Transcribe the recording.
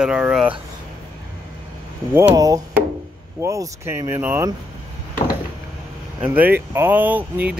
That our walls came in on, and they all need